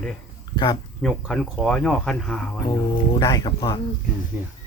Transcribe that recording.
ครับ ยกขันขอย่อขันหาวัน โอ้ได้ครับพ่อ เนี่ย